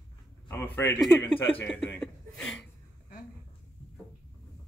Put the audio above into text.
I'm afraid to even touch anything.